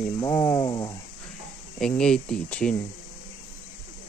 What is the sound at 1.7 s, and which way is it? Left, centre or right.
Speech, centre.